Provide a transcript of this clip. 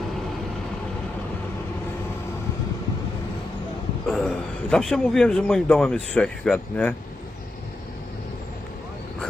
Zawsze mówiłem, że moim domem jest wszechświat, nie?